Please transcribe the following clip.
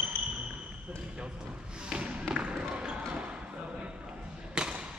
这里比较长。